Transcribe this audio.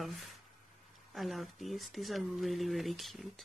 I love these. These are really, really cute.